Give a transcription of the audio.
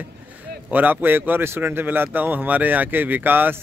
और आपको एक और स्टूडेंट से मिलाता हूँ, हमारे यहाँ के विकास।